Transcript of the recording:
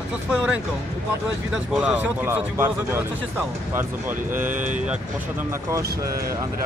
Co z twoją ręką? Upadłeś, widać było, że środki przeciwbólowe, co się stało? Bardzo boli. Jak poszedłem na kosz, Andrea